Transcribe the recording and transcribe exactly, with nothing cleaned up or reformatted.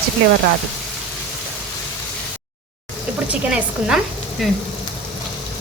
Flavour రాదు. ఇప్పుడు chicken వేసుకుందాం.